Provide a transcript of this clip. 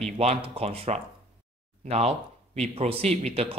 we want to construct. Now, we proceed with the